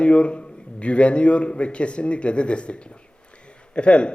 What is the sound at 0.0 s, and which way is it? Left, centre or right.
A man's voice, left.